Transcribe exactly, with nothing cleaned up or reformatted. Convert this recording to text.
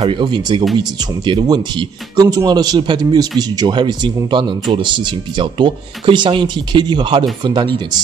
Kyrie Irving 这个位置重叠的问题。更重要的是，Patty Mills 比起 Joe Harris 进攻端能做的事情比较多，可以相应替 K D 和 Harden 分担一点。